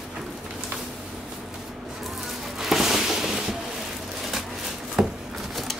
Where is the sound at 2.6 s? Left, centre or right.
Centre.